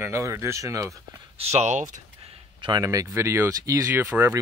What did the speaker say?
Another edition of SOLVD, trying to make videos easier for everyone.